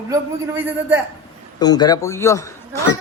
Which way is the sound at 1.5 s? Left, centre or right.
Centre.